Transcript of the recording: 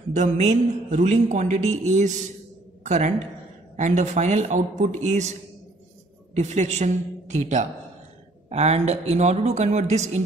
The main ruling quantity is current and the final output is deflection theta. And in order to convert this into